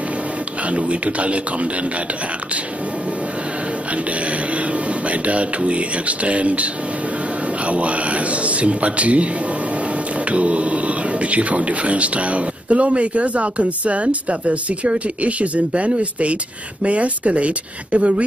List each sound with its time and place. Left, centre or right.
0.7 s speech: right
3.9 s speech: right